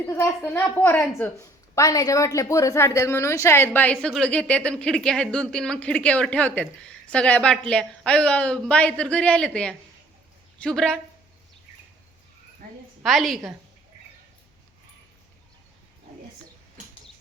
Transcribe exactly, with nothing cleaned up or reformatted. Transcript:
तिथंच असतं ना पोरांचं, पाण्याच्या बाटल्या पोरं साडतात म्हणून शाळेत बाई सगळं घेतात आणि खिडक्या आहेत दोन तीन, मग खिडक्यावर ठेवतात सगळ्या बाटल्या. अयो बाई तर घरी आले तर या. शुभ्रा आली का?